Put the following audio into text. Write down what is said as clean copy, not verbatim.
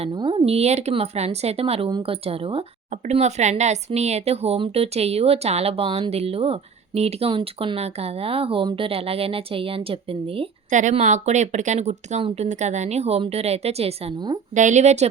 New ఇయర్కి మా friends అయితే మా రూమ్కి వచ్చారు. అప్పుడు మా ఫ్రెండ్ అశ్విని అయితే హోమ్ టూర్ చెయ్యు, చాలా బాగుంది ఇల్లు, నీట్గా ఉంచుకున్నా కదా, హోమ్ టూర్ ఎలాగైనా చెయ్యి అని చెప్పింది. సరే మాకు కూడా ఎప్పటికైనా గుర్తుగా ఉంటుంది కదా అని హోమ్ టూర్ అయితే చేశాను. Daily wear.